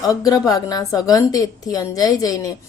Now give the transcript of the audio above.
અગ્રભાગના સઘન તેજથી અંજાઈ જઈને.